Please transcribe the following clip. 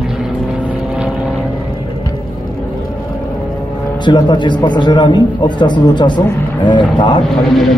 Czy latacie z pasażerami od czasu do czasu? Tak, ale nie.